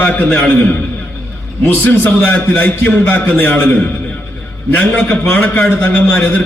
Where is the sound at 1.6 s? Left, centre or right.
Left.